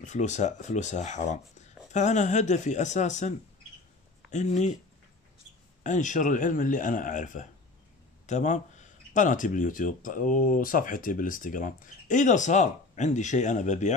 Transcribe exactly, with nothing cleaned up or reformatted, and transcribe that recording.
فلوسها فلوسها حرام. فأنا هدفي أساسا إني أنشر العلم اللي أنا أعرفه، تمام؟ قناتي باليوتيوب وصفحتي بالإنستغرام. إذا صار عندي شيء أنا ببيعه.